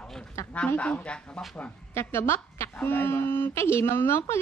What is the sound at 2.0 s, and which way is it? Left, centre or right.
Speech, left.